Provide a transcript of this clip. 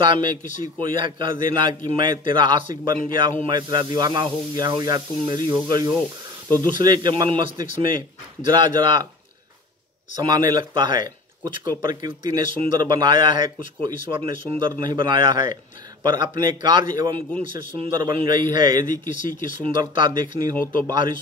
में किसी को यह कह देना कि मैं तेरा आशिक बन गया हूँ, मैं तेरा दीवाना हो गया हूँ या तुम मेरी हो गई हो, तो दूसरे के मन मस्तिष्क में जरा जरा समाने लगता है। कुछ को प्रकृति ने सुंदर बनाया है, कुछ को ईश्वर ने सुंदर नहीं बनाया है, पर अपने कार्य एवं गुण से सुंदर बन गई है। यदि किसी की सुंदरता देखनी हो तो बाहरी।